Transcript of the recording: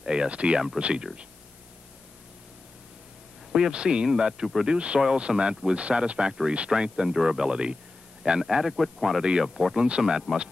ASTM procedures. We have seen that to produce soil cement with satisfactory strength and durability, an adequate quantity of Portland cement must